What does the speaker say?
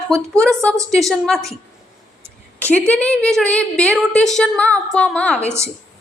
ભૂતપુર સબ સ્ટેશનમાંથી ખેતીની વીજળી બે રોટેશનમાં આપવામાં આવે છે.